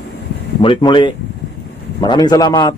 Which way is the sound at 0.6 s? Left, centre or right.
Left.